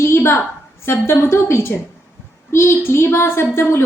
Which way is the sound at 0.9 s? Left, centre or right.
Left.